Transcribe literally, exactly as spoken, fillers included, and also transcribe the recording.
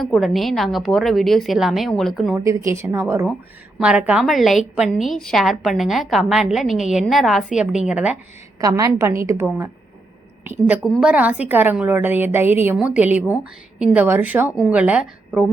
உடனே நாங்கள் போடுற வீடியோஸ் எல்லாமே உங்களுக்கு நோட்டிஃபிகேஷனாக வரும். மறக்காமல் லைக் பண்ணி ஷேர் பண்ணுங்கள். கமெண்டில் நீங்கள் என்ன ராசி அப்படிங்கிறத கமெண்ட் பண்ணிட்டு போங்க. இந்த கும்ப ராசிக்காரங்களுடைய தைரியமும் தெளிவும் இந்த வருஷம் உங்களை ரொம்ப.